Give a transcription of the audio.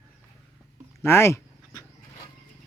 Nay.